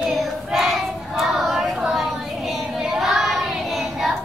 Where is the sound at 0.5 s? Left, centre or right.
Centre.